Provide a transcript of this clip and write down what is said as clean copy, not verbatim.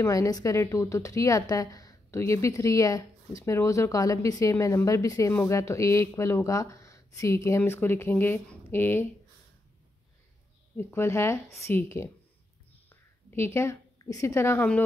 Minus करें 2 तो 3 आता है, तो ये भी 3 है, इसमें रोज़ और कॉलम भी सेम है, नंबर भी सेम हो गया, तो ए इक्वल होगा सी के। हम इसको लिखेंगे ए इक्वल है सी के, ठीक है। इसी तरह हम लोग।